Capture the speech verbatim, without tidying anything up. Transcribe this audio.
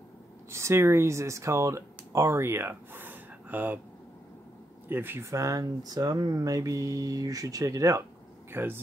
Series is called Aria. Uh, if you find some, maybe you should check it out, because